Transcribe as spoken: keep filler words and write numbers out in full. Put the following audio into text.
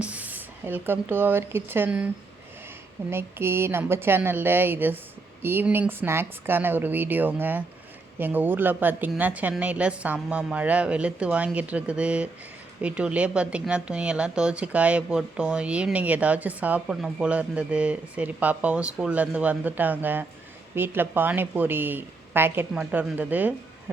Welcome to our kitchen. இன்றைக்கி நம்ம சேனலில் இது ஈவினிங் ஸ்நாக்ஸ்க்கான ஒரு வீடியோங்க. எங்கள் ஊரில் பார்த்திங்கன்னா சென்னையில் செம்ம மழை வெளுத்து வாங்கிட்டுருக்குது. வீட்டுள்ளேயே பார்த்திங்கன்னா துணியெல்லாம் துவைச்சி காய போட்டோம். ஈவினிங் ஏதாச்சும் சாப்பிட்ணும் போல் இருந்தது. சரி, பாப்பாவும் ஸ்கூல்லேருந்து வந்துட்டாங்க. வீட்டில் பானிபூரி பேக்கெட் மட்டும் இருந்தது.